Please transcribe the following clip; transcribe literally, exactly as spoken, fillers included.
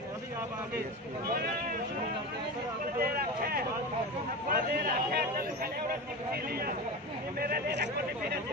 अभी आप आगे।